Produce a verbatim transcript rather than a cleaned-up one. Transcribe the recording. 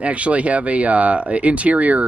Actually have a uh, interior.